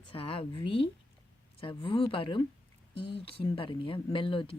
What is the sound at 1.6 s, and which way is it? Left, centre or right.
Speech, left.